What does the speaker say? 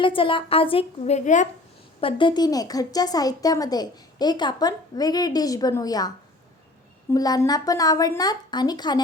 चला आज एक वेगळ्या पद्धतीने घरच्या साहित्यामध्ये एक आपण वेगळी डिश बनवूया. मुलांना पण आवडणार आणि खाण्या.